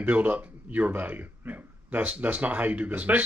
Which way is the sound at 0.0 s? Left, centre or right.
Right.